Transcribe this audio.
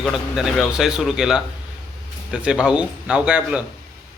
त्याने व्यवसाय सुरू केला. त्याचे भाऊ, नाव काय आपलं?